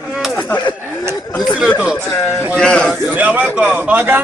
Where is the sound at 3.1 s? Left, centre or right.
Right.